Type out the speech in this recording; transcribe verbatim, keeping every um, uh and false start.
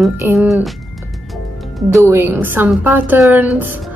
In doing some patterns.